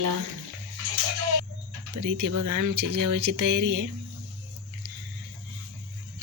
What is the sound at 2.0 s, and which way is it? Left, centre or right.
Speech, right.